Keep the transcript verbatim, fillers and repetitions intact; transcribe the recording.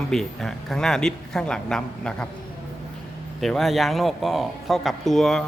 เบรกนะฮะข้างหน้าดิสข้างหลังดำนะครับ แต่ว่ายางนอกก็เท่ากับตัว